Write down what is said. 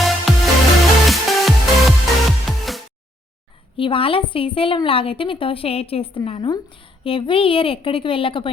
ఇవాళ శ్రీశైలం లాగైతే మీతో షేర్ చేస్తున్నాను. ఎవ్రీ ఇయర్ ఎక్కడికి వెళ్ళకపోయినా.